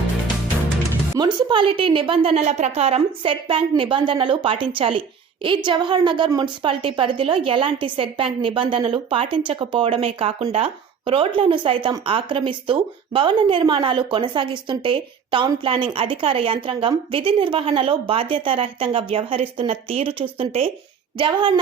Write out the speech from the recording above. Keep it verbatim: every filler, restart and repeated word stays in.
Municipality నిబంధనల ప్రకారం set bank నిబంధనలు పాటించాలి. ఈ జవహర్ నగర్ మున్సిపాలిటీ పరిధిలో ఎలాంటి సెట్ బ్యాంక్ నిబంధనలు పాటించకపోవడమే కాకుండా రోడ్లను సైతం ఆక్రమిస్తూ భవన నిర్మాణాలు కొనసాగిస్తుంటే, టౌన్ ప్లానింగ్ అధికార యంత్రాంగం విధి నిర్వహణలో బాధ్యతారహితంగా వ్యవహరిస్తున్న తీరు చూస్తుంటే జవహర్.